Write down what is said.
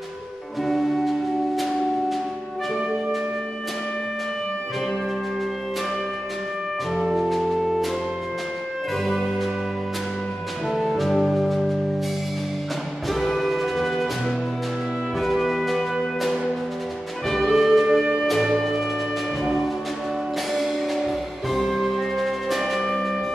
(no speech)